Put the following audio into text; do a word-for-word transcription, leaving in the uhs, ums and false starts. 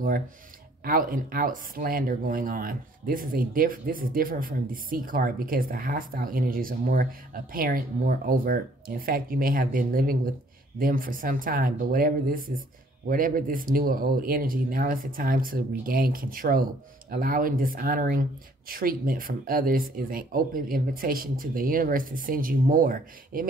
Or out and out slander going on. This is a diff- this is different from deceit card because the hostile energies are more apparent, more overt. In fact, you may have been living with them for some time, but whatever this is, whatever this new or old energy, now is the time to regain control. Allowing dishonoring treatment from others is an open invitation to the universe to send you more. It